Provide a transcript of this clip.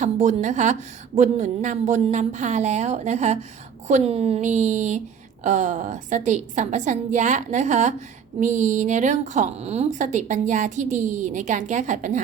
ำบุญนะคะ บุญหนุนนำบุญนำพาแล้วนะคะ คุณมี สติสัมปชัญญะนะคะ มีในเรื่องของสติปัญญาที่ดีในการแก้ไขปัญหา